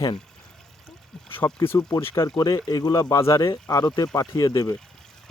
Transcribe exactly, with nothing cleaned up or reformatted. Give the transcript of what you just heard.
সব কিছু পরিষ্কার করে এগুলা বাজারে আড়তে পাঠিয়ে দেবে।